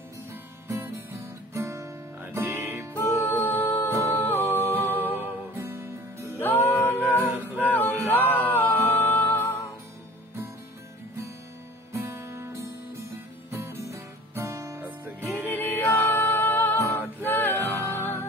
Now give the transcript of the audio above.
אני פה, לא אלך לעולם. אז תגידי לי את לאן.